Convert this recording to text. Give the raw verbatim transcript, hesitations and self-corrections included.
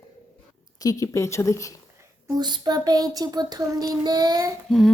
কি কি পেয়েছো দেখি? পুষ্পা পেয়েছি প্রথম দিনে।